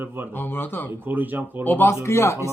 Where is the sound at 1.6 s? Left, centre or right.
Left.